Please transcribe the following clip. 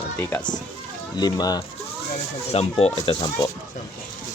Tikas. 5, 10. Ito 10.